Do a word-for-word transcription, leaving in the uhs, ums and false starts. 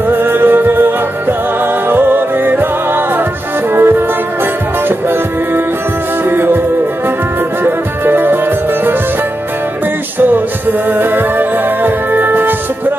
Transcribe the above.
Θέλω εγώ απ' τα όνειρά σου και καλή όπου κι αν πας. Μίσος δεν σου.